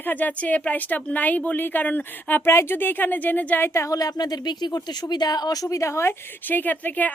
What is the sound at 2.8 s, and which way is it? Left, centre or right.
Speech, left.